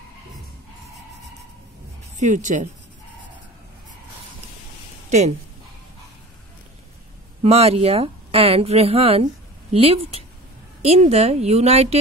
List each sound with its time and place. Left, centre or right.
2.1 s a woman's voice: right
7.4 s a woman's voice: centre